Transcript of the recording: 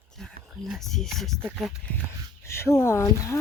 Так, у нас є ось така шланга.